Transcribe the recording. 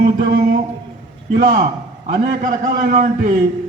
ఉద్యమము, ఇలా అనేక రకాలైనటువంటి.